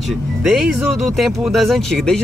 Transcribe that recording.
Desde o do tempo das antigas, desde